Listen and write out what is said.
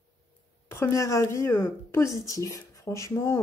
Premier avis positif. Franchement,